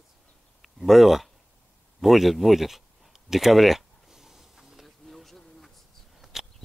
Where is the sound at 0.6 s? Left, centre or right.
Centre.